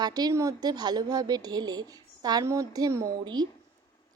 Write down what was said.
বাটির মধ্যে ভালোভাবে ঢেলে তার মধ্যে মৌরি।